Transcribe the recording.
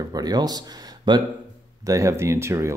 Everybody else, but they have the interior.